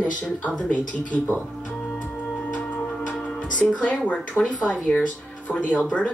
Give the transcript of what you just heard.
Of the Métis people. Sinclair worked 25 years for the Alberta.